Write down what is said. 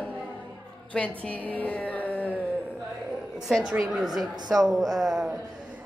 20th century music. So.